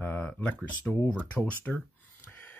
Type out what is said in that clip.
electric stove or toaster.